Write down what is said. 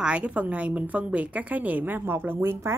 Tại cái phần này mình phân biệt các khái niệm, một là nguyên phát.